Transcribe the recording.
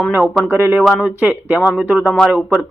Open કરી લેવાનું છે. તેમાં મિત્રો, તમારે ઉપર